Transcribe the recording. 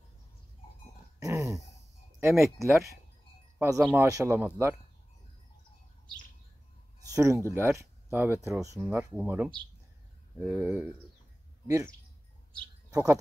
Emekliler fazla maaş alamadılar. Süründüler. Daha beter olsunlar umarım. Bir tokat.